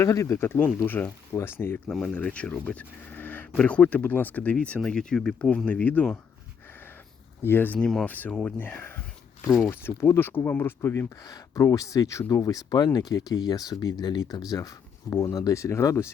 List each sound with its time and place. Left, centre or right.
0.0 s speech: left
2.1 s speech: centre
5.6 s speech: left
7.4 s speech: left
7.8 s speech: centre
8.0 s speech: left
8.3 s speech: centre
8.5 s speech: left
11.2 s speech: left
12.7 s speech: left